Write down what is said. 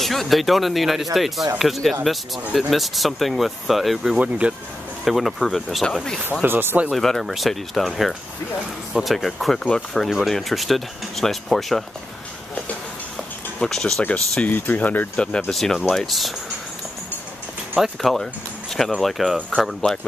Should. They don't in the United States because it missed something with it wouldn't get, they wouldn't approve it or something. There's a slightly better Mercedes down here. We'll take a quick look for anybody interested. It's a nice Porsche. Looks just like a C300, doesn't have the xenon lights. I like the color. It's kind of like a carbon black.